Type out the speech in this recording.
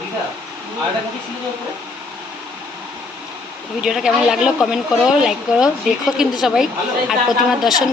ভিডিওটা কেমন লাগলো কমেন্ট করো, লাইক করো, দেখো কিন্তু সবাই। আর প্রতিমার দর্শন।